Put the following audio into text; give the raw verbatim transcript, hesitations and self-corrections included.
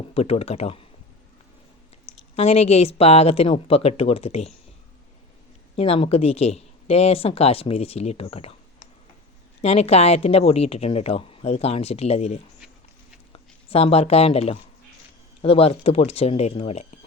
ഉപ്പിട്ട് കൊടുക്കാം കേട്ടോ. അങ്ങനെ ഗെയ്സ് പാകത്തിന് ഉപ്പൊക്കെ ഇട്ട് കൊടുത്തിട്ടേ ഇനി നമുക്ക് ഇതിക്കേ ലേശം കാശ്മീരി ചില്ലി ഇട്ട് കൊടുക്കാം കേട്ടോ. ഞാൻ കായത്തിന്റെ പൊടി ഇട്ടിട്ടുണ്ട് കേട്ടോ, അത് കാണിച്ചിട്ടില്ല അതിൽ. സാമ്പാർ കായ ഉണ്ടല്ലോ, അത് വറുത്ത് പൊടിച്ചിട്ടുണ്ടായിരുന്നു ഇവിടെ.